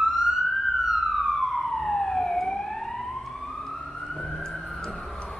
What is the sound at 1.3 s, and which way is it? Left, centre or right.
Emergency vehicle, centre.